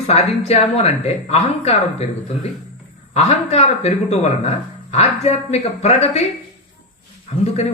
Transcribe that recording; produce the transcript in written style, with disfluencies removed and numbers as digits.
సాధించాము అని అంటే అహంకారం పెరుగుతుంది. అహంకారం పెరుగుట వలన ఆధ్యాత్మిక ప్రగతి. అందుకని.